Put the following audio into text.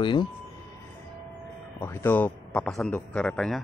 Ini, oh itu papasan tuh keretanya.